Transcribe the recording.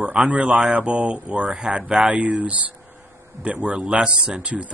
Unreliable or had values that were less than 2,000.